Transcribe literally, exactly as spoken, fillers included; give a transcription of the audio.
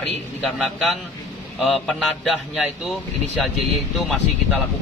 Dikarenakan eh, penadahnya itu inisial J Y itu masih kita lakukan.